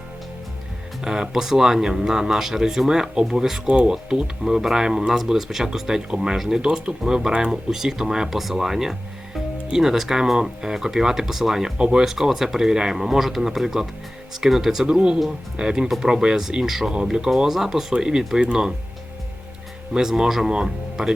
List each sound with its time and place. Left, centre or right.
1.0 s speech: centre
3.7 s speech: centre
11.8 s speech: right
12.0 s speech: centre
14.8 s speech: centre
19.9 s speech: centre